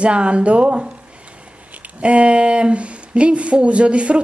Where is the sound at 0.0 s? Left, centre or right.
Right.